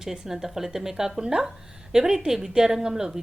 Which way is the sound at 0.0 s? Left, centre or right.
Centre.